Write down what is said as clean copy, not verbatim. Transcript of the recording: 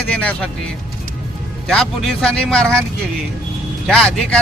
देण्यासाठी त्या पोलिसांनी मारहाण केली. त्या अधिकारी.